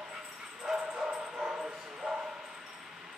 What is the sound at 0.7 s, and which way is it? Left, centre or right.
Dog, right.